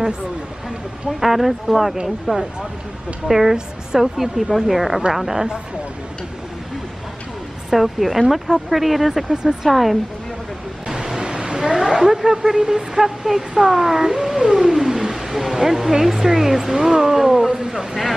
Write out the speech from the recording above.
Adam is vlogging, but there's so few people here around us. So few. And look how pretty it is at Christmas time. Look how pretty these cupcakes are. And pastries. Ooh.